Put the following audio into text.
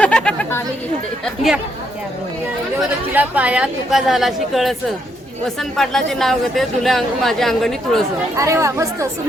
घ्या. देवदत्तीला पाया तुका झालाशी कळस, वसंत पाटलाचे नाव घेते, तुला माझ्या अंगणी तुळस. अरे वा, मस्त.